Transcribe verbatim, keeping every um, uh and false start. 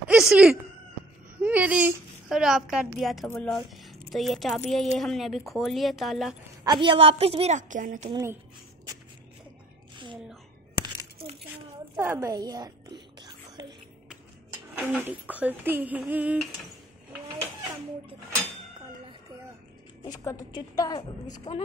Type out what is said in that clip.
इसने मेरी खराब कर दिया था व्लॉग। तो ये चाबी है, ये हमने अभी खोल लिया ताला, अब ये वापस भी रख के आना तुमने। ये लो। अबे यार तुम क्या खोल, तुम भी खोलती हैं। इसका तो चिट्टा है, इसका ना।